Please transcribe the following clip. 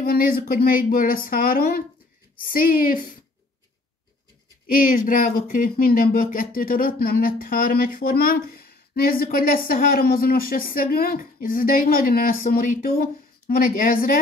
Nézzük, hogy melyikből lesz három. Széf és drágakő, mindenből kettőt adott, nem lett három egyformánk. Nézzük, hogy lesz-e három azonos összegünk. Ez ideig nagyon elszomorító. Van egy 1000.